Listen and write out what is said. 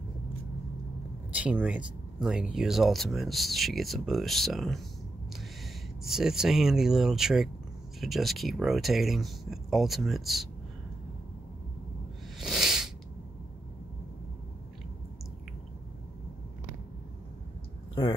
Teammates like use ultimates, she gets a boost, so it's a handy little trick to just keep rotating ultimates.